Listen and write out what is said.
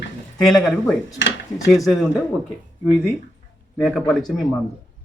తేనె కలిపి పోయచ్చు. చేసేది ఉంటే ఓకే. ఇది మేకపాలు ఇచ్చే మీ మందు.